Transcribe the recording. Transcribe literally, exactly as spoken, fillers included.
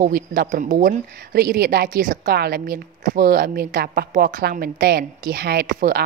វីដដប់ប្រាំបួន រីករាលដាលជាសកល ដែលមានធ្វើឲ្យមានការប៉ះពាល់ខ្លាំងមែនទែន ជាហេតុធ្វើ